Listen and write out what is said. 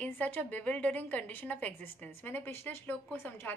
In such a bewildering condition of existence. मैंने पिछले श्लोक को समझा।